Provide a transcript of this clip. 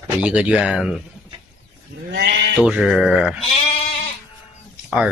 这一个圈都是。